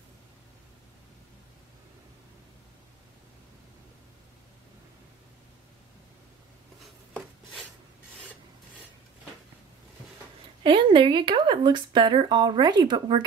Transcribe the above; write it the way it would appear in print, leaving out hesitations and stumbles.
And there you go, it looks better already, but we're